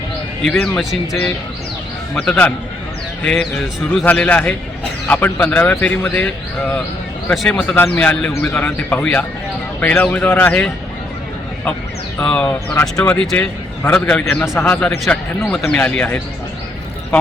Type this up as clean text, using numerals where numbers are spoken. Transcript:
EVM मशीनचे मतदान हे सुरू झालेलं आहे. आपण 15व्या फेरीमध्ये कसे मतदान मिळालेले उमेदवारांना ते पाहूया. पहिला उमेदवार आहे राष्ट्रवादीचे भरत गावित, यांना 6198 मतं मिळाली आहेत.